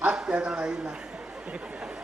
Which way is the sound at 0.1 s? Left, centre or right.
Centre.